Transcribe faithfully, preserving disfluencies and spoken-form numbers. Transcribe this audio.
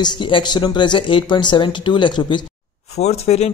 इसकी ex showroom price है eight point seventy two lakh rupees. Fourth variant.